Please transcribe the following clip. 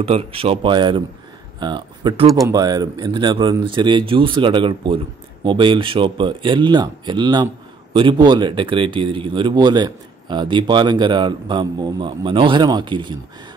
ഷോപ്പായാലും petrol പമ്പായാലും എന്തിനാ പറയുന്നത്, ചെറിയ ജ്യൂസ് കടകൾ പോലും, മൊബൈൽ ഷോപ്പ് എല്ലാം ഒരുപോലെ ഡെക്കറേറ്റ് ചെയ്തിരിക്കുന്നു, ഒരുപോലെ ദീപാലങ്കാര മനോഹരമാക്കിയിരിക്കുന്നു.